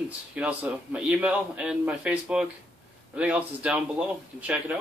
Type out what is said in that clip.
You can also, my email and my Facebook, everything else is down below. You can check it out.